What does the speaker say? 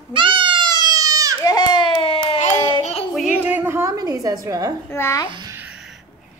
Yay! Were you doing the harmonies, Ezra? Right.